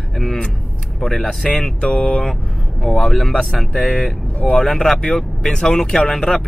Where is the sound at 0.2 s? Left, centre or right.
Centre.